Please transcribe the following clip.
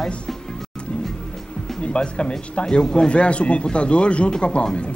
E basicamente está Eu converso o computador junto com a Palm.